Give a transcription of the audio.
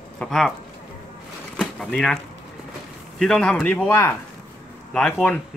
สภาพ แบบนี้นะ ที่ต้องทำแบบนี้เพราะว่า หลายคน